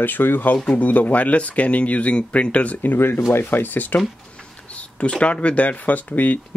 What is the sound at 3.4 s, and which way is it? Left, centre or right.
Speech, left.